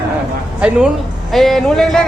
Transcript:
ไอ้หนูเล็กๆ